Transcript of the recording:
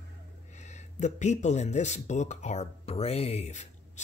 The people in this book are brave.